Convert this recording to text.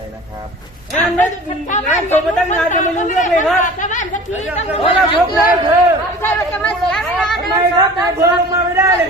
นะครับ งานไม่งานส่งมาตั้งนานยังไม่รู้เรื่องเลยครับ ชาวบ้านสักทีต้อง ขอเราพบนายอำเภอ ไม่ใช่ว่าจะมาเสียเวลา ทำไมครับนายอำเภอลงมาไม่ได้เลย